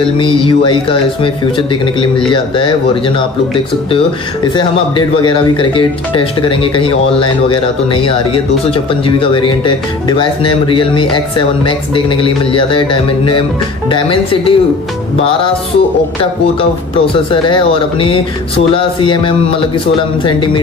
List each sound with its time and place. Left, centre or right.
0.2 s speech: centre
4.6 s speech: centre
16.9 s speech: centre